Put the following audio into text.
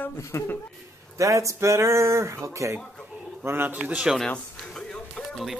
That's better. Okay. Running out to do the show now. Gonna leave.